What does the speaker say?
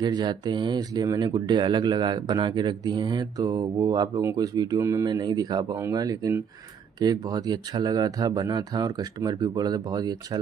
गिर जाते हैं, इसलिए मैंने गुड्डे अलग लगा बना के रख दिए हैं। तो वो आप लोगों को इस वीडियो में मैं नहीं दिखा पाऊँगा, लेकिन केक बहुत ही अच्छा लगा था, बना था और कस्टमर भी बोला था बहुत ही अच्छा।